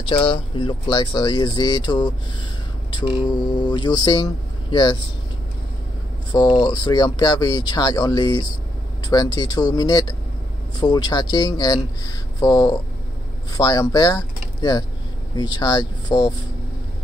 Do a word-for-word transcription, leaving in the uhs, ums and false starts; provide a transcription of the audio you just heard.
It look like so easy to to using. Yes, for three ampere we charge only twenty-two minutes full charging, and for five ampere, yes, we charge for.